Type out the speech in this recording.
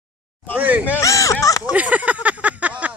3, 4, 5.